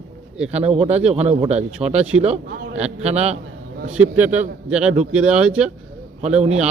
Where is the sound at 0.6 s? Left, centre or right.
Right.